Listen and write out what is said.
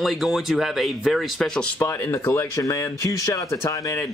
Going to have a very special spot in the collection, man. Huge shout out to Ty, man.